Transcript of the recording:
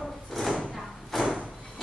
Так.